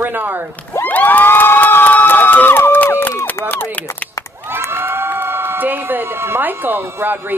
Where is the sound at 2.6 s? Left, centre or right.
Left.